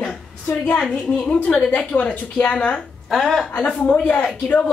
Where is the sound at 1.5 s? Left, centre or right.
Left.